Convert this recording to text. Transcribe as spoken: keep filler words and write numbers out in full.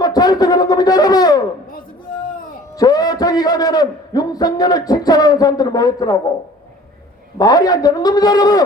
잘해서 그런 겁니다, 여러분. 저 저기 가면은 윤석열을 칭찬하는 사람들은 모였더라고. 말이 안 되는 겁니다, 여러분.